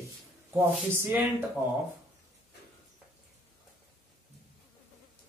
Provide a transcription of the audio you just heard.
Coefficient of